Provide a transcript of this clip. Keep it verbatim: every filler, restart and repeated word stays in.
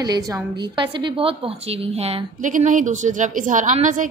ले जाऊंगी, पैसे भी बहुत पहुंची हुई हैं। लेकिन वहीं दूसरी तरफ इजहार आमना से।